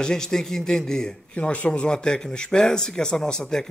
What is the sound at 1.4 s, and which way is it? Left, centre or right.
Speech, left.